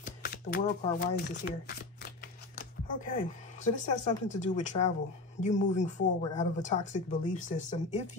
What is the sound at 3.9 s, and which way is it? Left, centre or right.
Speech, left.